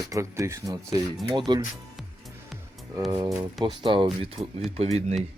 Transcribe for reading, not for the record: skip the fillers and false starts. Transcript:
Практично цей модуль. Поставив відповідний.